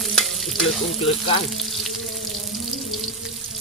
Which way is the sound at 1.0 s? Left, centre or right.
Centre.